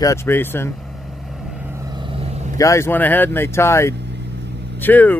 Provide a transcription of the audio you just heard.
Catch basin. The guys went ahead and they tied two.